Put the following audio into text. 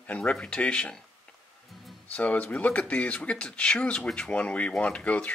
and reputation. So as we look at these, we get to choose which one we want to go through.